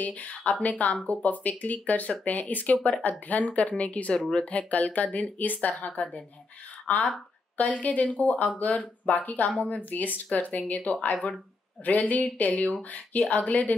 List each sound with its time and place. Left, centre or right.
0.0 s speech: left
4.5 s speech: left